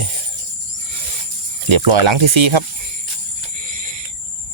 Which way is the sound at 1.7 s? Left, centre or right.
Right.